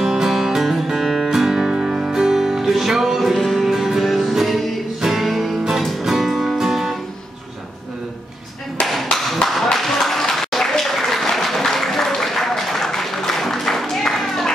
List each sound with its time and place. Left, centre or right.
0.0 s music: centre
3.3 s music: centre
3.6 s music: centre
9.1 s tap: centre
9.8 s applause: centre